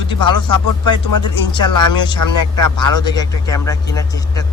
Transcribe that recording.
যদি ভালো সাপোর্ট পাই তোমাদের, ইনশাল্লাহ আমিও সামনে একটা ভালো দেখে একটা ক্যামেরা কেনার চেষ্টা।